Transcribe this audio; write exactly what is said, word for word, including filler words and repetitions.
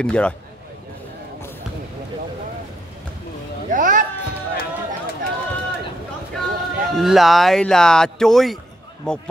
Giờ rồi. Lại là chuối một.